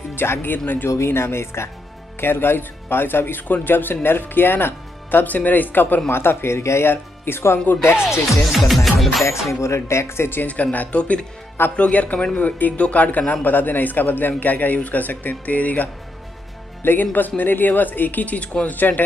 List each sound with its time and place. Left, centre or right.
0.1 s speech: left
0.8 s a man's voice: left
8.5 s music: centre
9.2 s speech: left
10.4 s a man's voice: left